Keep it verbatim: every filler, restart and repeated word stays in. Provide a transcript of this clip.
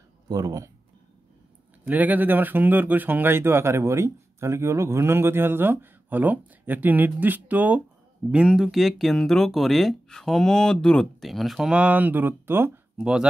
পড়ব। তাহলে এটাকে যদি আমরা সুন্দর করে সংজ্ঞায়িত আকারে বলি তাহলে কী হলো, ঘূর্ণন গতি হলো হলো একটি নির্দিষ্ট বিন্দুকে কেন্দ্র করে সম দূরত্বে, মানে সমান দূরত্ব বজায়।